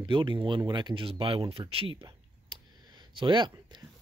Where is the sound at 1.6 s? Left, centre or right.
Right.